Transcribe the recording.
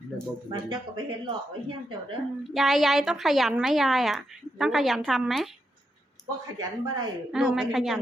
มันเจ้าก็ไปเฮ็ดหลอกไว้เฮียนเจ้าเด้อ ยายต้องขยันไหมยายอ่ะ ต้องขยันทำไหม บ่ขยันบ่ได้ เออไม่ขยัน